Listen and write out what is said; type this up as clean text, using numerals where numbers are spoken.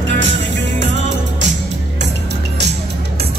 Girl, and you know it.